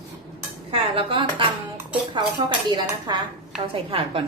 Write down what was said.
ค่ะ แล้วก็ตำคลุกเคล้าเข้ากันดีแล้วนะคะ เราใส่ถาดก่อน